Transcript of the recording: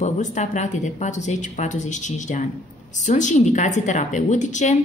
Vârsta practic de 40-45 de ani. Sunt și indicații terapeutice.